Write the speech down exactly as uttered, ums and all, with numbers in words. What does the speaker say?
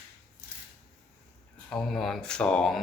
ห้องนอนสอง